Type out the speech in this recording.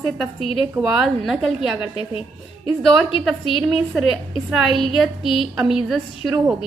से तफसीर अक़वाल नकल किया करते थे। इस दौर की तफसीर में इसराइलियत की आमेज़िश शुरू हो गई।